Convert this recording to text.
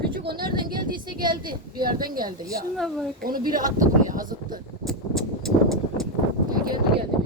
Küçük o nereden geldiyse geldi. Bir yerden geldi ya. Şuna bak. Onu biri attı buraya, azıttı. Geldi geldi.